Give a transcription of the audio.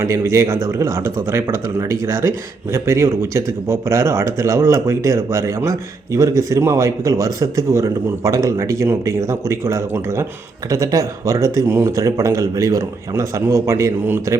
பாண்டியன் விஜயகாந்த் அவர்கள் அடுத்த திரைப்படத்தில் நடிக்கிறாரு. மிகப்பெரிய ஒரு உச்சத்துக்கு போகிறாரு. அடுத்த லெவலில் போய்கிட்டே இருப்பார். ஏன்னா இவருக்கு சினிமா வாய்ப்புகள் வருஷத்துக்கு ஒரு 2-3 படங்கள் நடிக்கணும் அப்படிங்கிறதான் குறிக்கோளாக கொண்டிருக்காங்க. கிட்டத்தட்ட வருடத்துக்கு 3 திரைப்படங்கள் வெளிவரும். ஏன்னா சண்முக பாண்டியன் 3 திரைப்படம்.